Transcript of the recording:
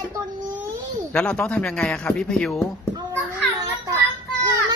ตัวนี้ แล้วเราต้องทำยังไงอะครับพี่พายุ เอาอันนี้มาต่อ